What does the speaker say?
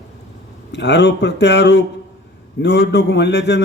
आरोप प्रत्यारोप, निवडणूक म्हणल्याच्या.